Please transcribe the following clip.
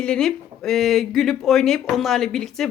Eğlenip, gülüp oynayıp onlarla birlikte.